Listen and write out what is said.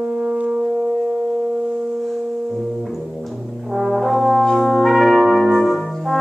(no speech)